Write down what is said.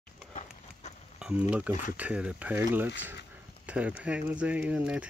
I'm looking for Teddy Piglets. Teddy Piglets, are you in there?